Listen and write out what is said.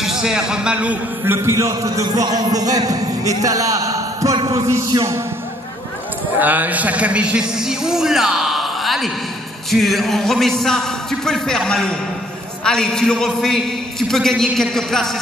Malo, le pilote de Voiron-Voreppe, est à la pole position. Jacques Amégessi, oula, allez, on remet ça, tu peux le faire, Malo. Allez, tu le refais, tu peux gagner quelques places.